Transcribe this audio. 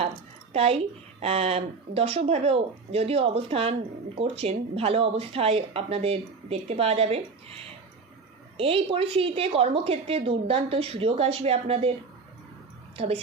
তাই দশমভাবেও যদিও অবস্থান করছেন, ভালো অবস্থায় আপনাদের দেখতে পাওয়া যাবে। এই পরিস্থিতিতে কর্মক্ষেত্রে দুর্দান্ত সুযোগ আসবে আপনাদের। তবে।